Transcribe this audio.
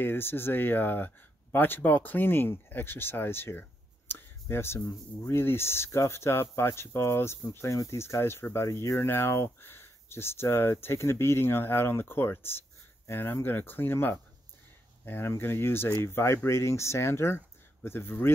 This is a bocce ball cleaning exercise here. We have some really scuffed up bocce balls. Been playing with these guys for about a year now. Just taking a beating out on the courts. And I'm going to clean them up. And I'm going to use a vibrating sander with a really